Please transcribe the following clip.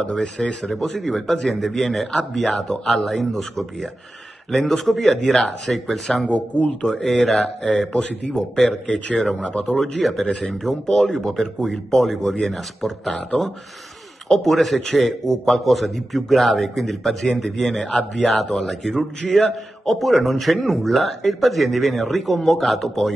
Dovesse essere positiva, il paziente viene avviato alla endoscopia. L'endoscopia dirà se quel sangue occulto era positivo perché c'era una patologia, per esempio un polipo, per cui il polipo viene asportato, oppure se c'è qualcosa di più grave e quindi il paziente viene avviato alla chirurgia, oppure non c'è nulla e il paziente viene riconvocato poi.